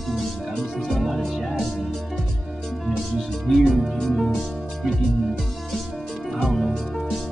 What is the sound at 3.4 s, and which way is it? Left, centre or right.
Music, centre.